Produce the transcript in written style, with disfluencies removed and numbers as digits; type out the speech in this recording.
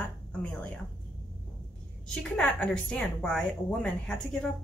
Amelia. She could not understand why a woman had to give up.